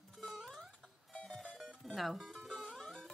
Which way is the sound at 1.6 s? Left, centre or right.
Centre.